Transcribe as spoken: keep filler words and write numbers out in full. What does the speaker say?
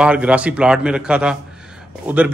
बाहर grassy plot में रखा था, उधर।